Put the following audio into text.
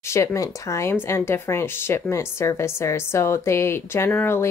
shipment times and different shipment servicers. So they generally